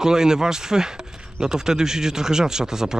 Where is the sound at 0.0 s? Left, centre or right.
Centre.